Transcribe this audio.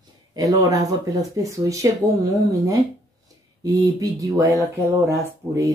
Ela orava pelas pessoas. Chegou um homem, né? E pediu a ela que ela orasse por ele.